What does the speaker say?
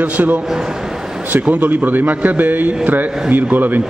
Secondo libro dei Maccabei 3,21.